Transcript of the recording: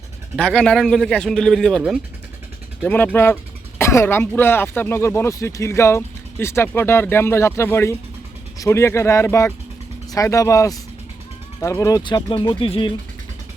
ঢাকা নারায়ণগঞ্জে cash on delivery নিতে পারবেন। যেমন আপনার রামপুরা, আফতাবনগর, বনশ্রী, খিলগাঁও, স্টাফ কোয়ার্টার, ডেমরা, যাত্রাবাড়ি, শনিয়াকা, রায়েরবাগ, সায়দাবাদ, তারপরে হচ্ছে আপনার মতিঝিল।